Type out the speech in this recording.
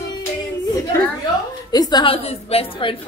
It's the house's best friend.